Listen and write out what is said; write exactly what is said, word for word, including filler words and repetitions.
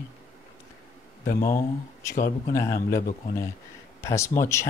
به ما چیکار بکنه؟ حمله بکنه. پس ما.